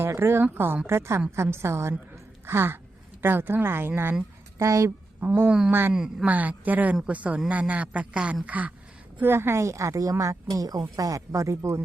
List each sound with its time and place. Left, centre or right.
0.0 s a woman's voice: right
4.5 s speech: right
5.2 s speech: right
5.5 s a man's voice: centre
6.2 s a man's voice: centre; by 11.8 s right